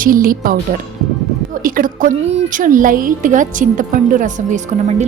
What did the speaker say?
Chilli powder. ఇక్కడ కొంచెం లైట్గా చింతపండు రసం వేసుకున్నామండి.